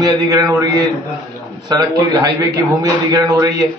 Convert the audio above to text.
अधिग्रहण हो रही है, सड़क की हाईवे की भूमि अधिग्रहण हो रही है।